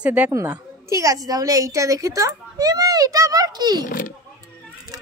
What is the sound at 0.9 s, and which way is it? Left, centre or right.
A woman's voice, right.